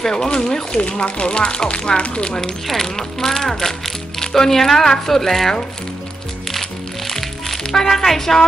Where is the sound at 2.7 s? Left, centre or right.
Centre.